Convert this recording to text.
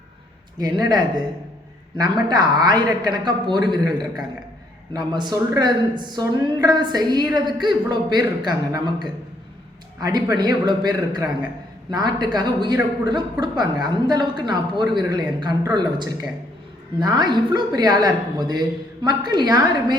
என்னடா இது, நம்மகிட்ட ஆயிரக்கணக்காக போர் வீரர்கள் இருக்காங்க. நம்ம சொல்கிறத செய்கிறதுக்கு இவ்வளோ பேர் இருக்காங்க, நமக்கு அடிப்பணியே இவ்வளோ பேர் இருக்கிறாங்க. நாட்டுக்காக உயிரை கூட கொடுப்பாங்க. அந்தளவுக்கு நான் போர் வீரர்களை என் கண்ட்ரோலில் வச்சுருக்கேன். நான் இவ்வளோ பெரிய ஆளாக இருக்கும்போது மக்கள் யாருமே